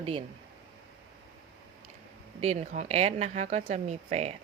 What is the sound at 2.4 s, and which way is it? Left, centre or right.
Speech, right.